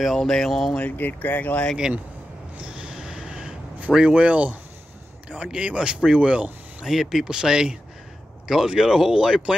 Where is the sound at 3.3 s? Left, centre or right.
Right.